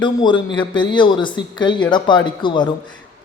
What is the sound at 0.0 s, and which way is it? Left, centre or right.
Speech, centre.